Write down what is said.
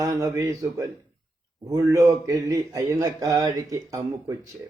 వేసుకొని ఊళ్ళోకెళ్ళి అయిన కాడికి అమ్ముకొచ్చేవారు.